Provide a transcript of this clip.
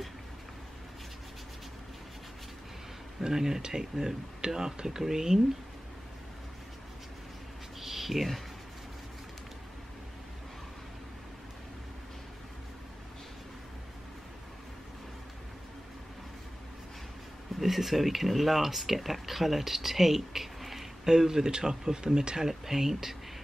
Then I'm going to take the darker green here. This is where we can at last get that colour to take over the top of the metallic paint.